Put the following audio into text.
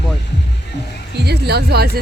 He just loves horses.